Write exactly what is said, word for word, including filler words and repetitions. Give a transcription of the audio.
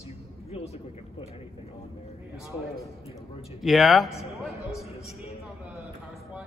You realistically can put anything on there. This whole, you know, rotating. Yeah. Is, is the